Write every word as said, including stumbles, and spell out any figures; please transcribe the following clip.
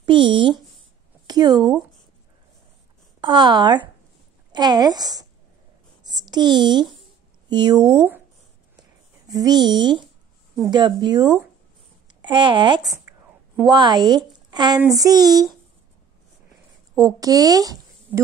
P, Q, R, S, T, U, V, W, X, Y and Z. Okay.